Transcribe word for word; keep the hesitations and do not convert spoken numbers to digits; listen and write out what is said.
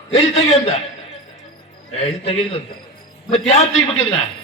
ಎಲ್ಲಿ ತೆಗಿ ಅಂದ. ಏ, ಇದು ತೆಗಿಲ್ಲ ಅಂತ. ಮತ್ತೆ ಯಾರು ತೆಗಿಬೇಕಿದ್ನ?